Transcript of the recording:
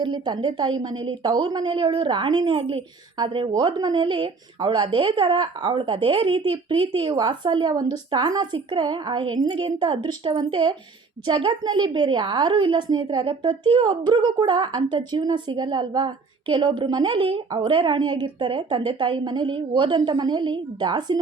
ಇರಲಿ, ತಂದೆ ತಾಯಿ ಮನೇಲಿ, ತವ್ರ ಮನೇಲಿ ಅವಳು ರಾಣಿನೇ ಆಗಲಿ, ಆದರೆ ಹೋದ ಮನೇಲಿ ಅವಳು ಅದೇ ಥರ, ಅವಳಿಗೆ ಅದೇ ರೀತಿ ಪ್ರೀತಿ ವಾತ್ಸಲ್ಯ ಒಂದು ಸ್ಥಾನ ಸಿಕ್ಕರೆ ಆ ಹೆಣ್ಣಿಗೆಂತ ಅದೃಷ್ಟವಂತೆ ಜಗತ್ತಿನಲ್ಲಿ ಬೇರೆ ಯಾರೂ ಇಲ್ಲ ಸ್ನೇಹಿತರೆ. ಆದರೆ ಪ್ರತಿಯೊಬ್ಬರಿಗೂ ಕೂಡ ಅಂಥ ಜೀವನ ಸಿಗಲ್ಲ ಅಲ್ವಾ? ಕೆಲವೊಬ್ರು ಮನೇಲಿ ಅವರೇ ರಾಣಿಯಾಗಿರ್ತಾರೆ, ತಂದೆ ತಾಯಿ ಮನೇಲಿ, ಹೋದಂಥ ಮನೆಯಲ್ಲಿ ದಾಸಿನೂ.